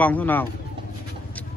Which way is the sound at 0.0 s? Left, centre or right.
Centre.